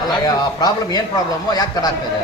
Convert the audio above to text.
Problem ಏನು problem, ಯಾಕೆ ತಡ ಆಗ್ತದೆ?